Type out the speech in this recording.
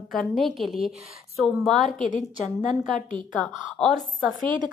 करने के लिए सोमवार के दिन चंदन का टीका और सफ़ेद।